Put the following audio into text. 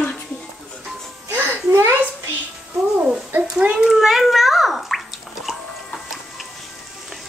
Nice ball. A green.